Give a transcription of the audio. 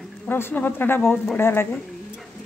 ରସୁଣ ପତ୍ରଟା ବହୁତ ବଢ଼ିଆ ଲାଗେ।